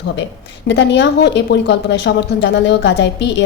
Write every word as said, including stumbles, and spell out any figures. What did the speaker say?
হবে। নেতানিয়াহু এ পরিকল্পনায় সমর্থন জানালেও গাজায় পি।